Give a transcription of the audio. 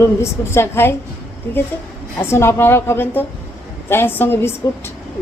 Biscuit চা খাই, ঠিক আছে? আসুন, আপনারাও খাবেন তো চায়ের সঙ্গে বিস্কুট।